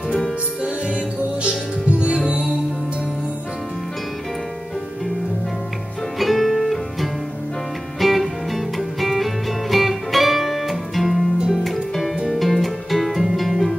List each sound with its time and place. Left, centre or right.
1.9 s music: right
6.1 s music: centre